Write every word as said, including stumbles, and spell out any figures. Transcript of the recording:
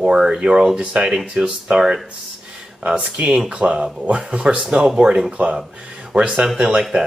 Or you're all deciding to start a skiing club or, or snowboarding club or something like that.